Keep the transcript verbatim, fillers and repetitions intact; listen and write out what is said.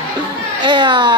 Ea.